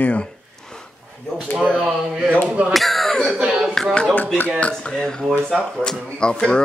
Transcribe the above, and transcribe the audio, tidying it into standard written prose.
Yo, big ass head, boy. Stop playing with me. Oh, for real?